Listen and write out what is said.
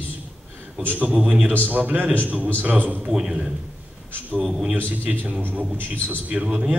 Вот чтобы вы не расслаблялись, чтобы вы сразу поняли, что в университете нужно учиться с первого дня.